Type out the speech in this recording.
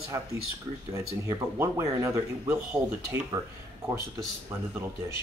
Have these screw threads in here, but one way or another, it will hold the taper. Of course, with this splendid little dish.